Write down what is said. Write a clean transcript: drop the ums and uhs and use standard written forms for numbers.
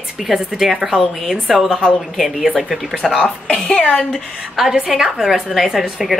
because it's the day after Halloween, so the Halloween candy is like 50% off, and just hang out for the rest of the night. So I just figured